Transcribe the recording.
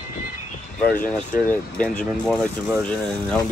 version. I'm sure that Benjamin Moore makes a version and Home